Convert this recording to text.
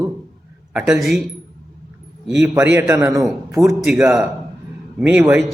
అటల్జీ, ఈ పర్యటనను పూర్తిగా మీ వైద్య.